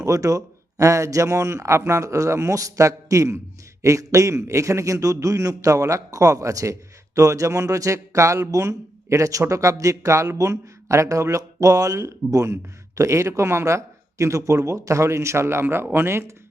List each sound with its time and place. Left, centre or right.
0.0 s speech: right